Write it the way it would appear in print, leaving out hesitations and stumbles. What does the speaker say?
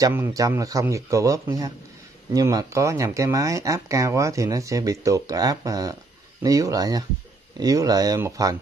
100% là không giật cò bóp nha. Nhưng mà có nhầm cái máy áp cao quá thì nó sẽ bị tuột áp mà nó yếu lại nha, yếu lại một phần.